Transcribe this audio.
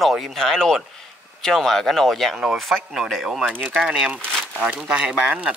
Nồi im Thái luôn, chứ không phải cái nồi dạng nồi fake, nồi đểu mà như các anh em chúng ta hay bán là.